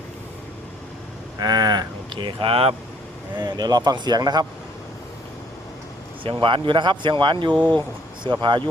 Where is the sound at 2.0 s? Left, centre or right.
Right.